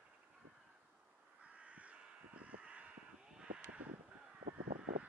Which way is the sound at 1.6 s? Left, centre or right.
Right.